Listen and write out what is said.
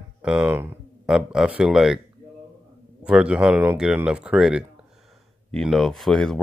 I feel like Virgil Hunter don't get enough credit, you know, for his